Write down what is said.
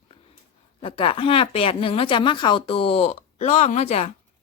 แล้วก็581เนาะจ้ะมาเข้าตัวร่องเนาะจ้ะ